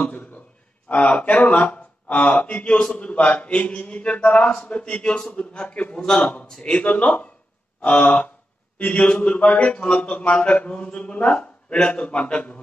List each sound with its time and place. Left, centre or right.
0.0 s a man's voice: left
5.7 s a man's voice: left
5.9 s a man's voice: centre
6.6 s a man's voice: left